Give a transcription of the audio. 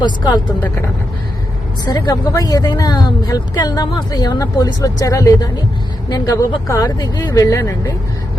Bus కాలుతుంది అక్కడ అన్నాడు. సరే గబగబా ఏదైనా హెల్ప్కి వెళ్దాము, అసలు ఏమన్నా పోలీసులు వచ్చారా లేదా అని నేను గబగబా కారు దిగి వెళ్ళానండి.